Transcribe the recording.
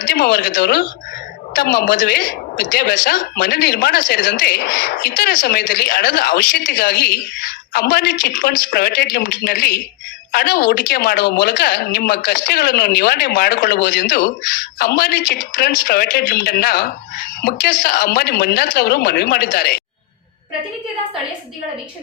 ಮಧ್ಯಮ ವರ್ಗದವರು ತಮ್ಮ ಮದುವೆ, ವಿದ್ಯಾಭ್ಯಾಸ, ಮನೆ ನಿರ್ಮಾಣ ಸೇರಿದಂತೆ ಇತರ ಸಮಯದಲ್ಲಿ ಹಣದ ಅವಶ್ಯಕತೆಗಾಗಿ ಅಂಬಾನಿ chit funds private ಲಿಮಿಟೆಡ್ನಲ್ಲಿ ಹಣ ಹೂಡಿಕೆ ಮಾಡುವ ಮೂಲಕ ನಿಮ್ಮ ಕಷ್ಟಗಳನ್ನು ನಿವಾರಣೆ ಮಾಡಿಕೊಳ್ಳಬಹುದೆಂದು ಅಂಬಾನಿ chit funds private ಲಿಮಿಟೆಡ್ನ ಮುಖ್ಯಸ್ಥ ಅಂಬಾನಿ ಮಂಜುನಾಥ್ ಅವರು ಮನವಿ ಮಾಡಿದ್ದಾರೆ. ಪ್ರತಿನಿತ್ಯದ ಸ್ಥಳೀಯ ಸುದ್ದಿಗಳ ವೀಕ್ಷಣೆ.